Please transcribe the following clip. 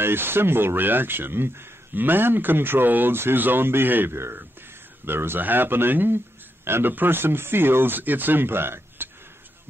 Symbol reaction, man controls his own behavior. There is a happening, and a person feels its impact.